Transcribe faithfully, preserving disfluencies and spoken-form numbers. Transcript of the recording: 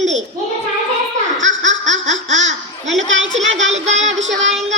నన్ను కాల్చిన గాలి ద్వారా విషవాయువుగా.